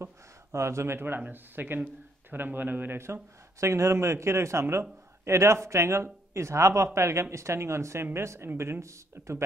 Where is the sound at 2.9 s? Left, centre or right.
Right.